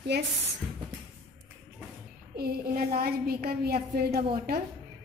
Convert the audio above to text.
Yes. In a large beaker we have filled the water.